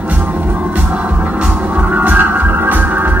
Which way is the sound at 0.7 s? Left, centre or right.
Right.